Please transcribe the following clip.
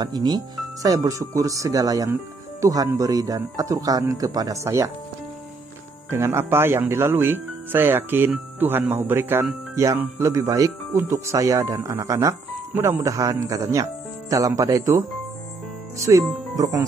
Ini, saya bersyukur segala yang Tuhan beri dan aturkan kepada saya. Dengan apa yang dilalui, saya yakin Tuhan mau berikan yang lebih baik untuk saya dan anak-anak. Mudah-mudahan, katanya. Dalam pada itu, Shuib berkongsi.